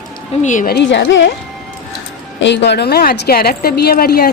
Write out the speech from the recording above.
বিয়ে বাড়ি যাবে এই গরমে? আজকে আর একটা বিয়ে বাড়ি।